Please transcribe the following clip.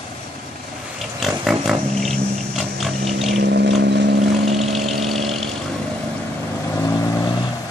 (no speech)